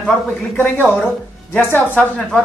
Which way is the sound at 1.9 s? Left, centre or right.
Centre.